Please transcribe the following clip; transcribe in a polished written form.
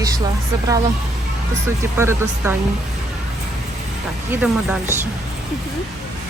Йшла, забрала, по суті, передостанній. Так, їдемо далі.